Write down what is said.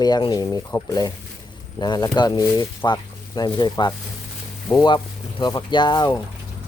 ลี้ยงนี่มีครบเลย นะแล้วก็มีฝักไม่ใช่ฝัก บวบถั่วฝักยาว